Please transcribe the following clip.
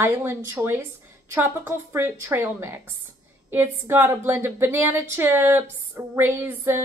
Island Choice Tropical Fruit Trail Mix. It's got a blend of banana chips, raisins.